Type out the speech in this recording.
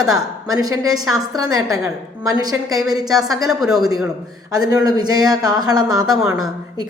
കഥ മനുഷ്യന്റെ ശാസ്ത്ര നേട്ടങ്ങൾ, മനുഷ്യൻ കൈവരിച്ച സകല പുരോഗതികളും അതിനുള്ള വിജയ കാഹളനാദമാണ് ഈ.